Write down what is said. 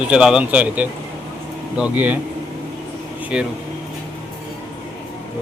तुझ्या दादांचं आहे ते डॉगी आहे शेरू.